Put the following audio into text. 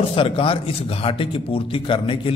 सरकार इस घाटे की पूर्ति करने के